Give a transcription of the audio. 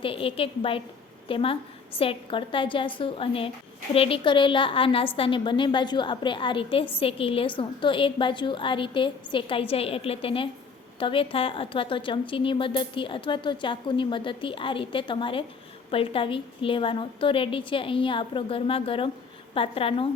એક એક બાઇટ તેમાં સેટ કરતા જઈશું અને રેડી કરેલા આ નાસ્તાને બંને બાજુ આપણે આ રીતે શેકી લેશું. તો એક બાજુ આ રીતે શેકાઈ જાય એટલે તેને તવેથા અથવા તો ચમચીની મદદથી અથવા તો ચાકુની મદદથી આ રીતે તમારે પલટાવી લેવાનો. તો રેડી છે અહીંયા આપણો ગરમા ગરમ પાત્રાનો.